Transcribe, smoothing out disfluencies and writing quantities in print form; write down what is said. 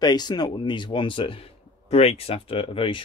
Basin, not one of these ones that breaks after a very short.